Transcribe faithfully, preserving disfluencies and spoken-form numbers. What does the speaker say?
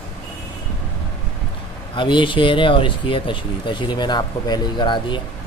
अब ये शेर है और इसकी है तशरीह। तशरीह मैंने आपको पहले ही करा दी है।